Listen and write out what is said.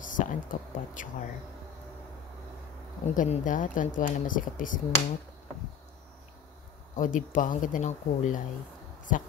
Saan ka pa, char? Ang ganda. Tuwan-tuwa naman si Kapisngot. O, di ba? Ang ganda ng kulay.